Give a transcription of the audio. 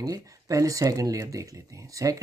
पहले second layer देख लेते हैं। सेकंड।